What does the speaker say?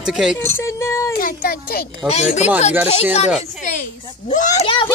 The cake. Cut the cake. Okay, come on, you got to stand up. What? Yeah.